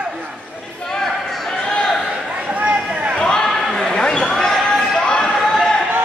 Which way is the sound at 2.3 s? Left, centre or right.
Right.